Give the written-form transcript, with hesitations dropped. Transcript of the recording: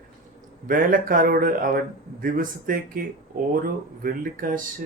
വേലക്കാരോട് അവൻ ദിവസത്തേക്ക് ഓരോ വെള്ളിക്കാശ്.